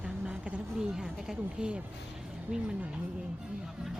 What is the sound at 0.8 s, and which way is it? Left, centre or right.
Speech, centre.